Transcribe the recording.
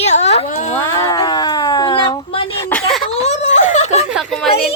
Wow! Kunak manin katuro. Kunak manin.